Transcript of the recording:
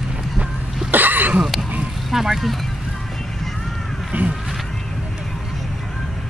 Come on, Marky.